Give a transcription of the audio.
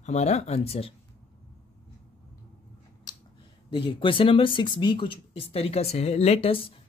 हमारा आंसर। देखिए question number 6b कुछ इस तरीका से है। Let us